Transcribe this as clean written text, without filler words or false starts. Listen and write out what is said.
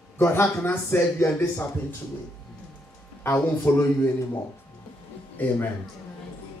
God, how can I serve you and this happened to me? I won't follow you anymore. Amen.